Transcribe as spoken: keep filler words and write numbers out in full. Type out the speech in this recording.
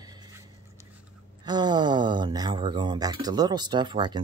Oh, now we're going back to little stuff where I can